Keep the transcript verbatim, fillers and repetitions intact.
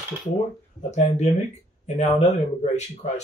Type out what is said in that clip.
Before, a pandemic, and now another immigration crisis.